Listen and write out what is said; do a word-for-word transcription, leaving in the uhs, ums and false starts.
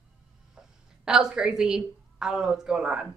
That was crazy. I don't know what's going on.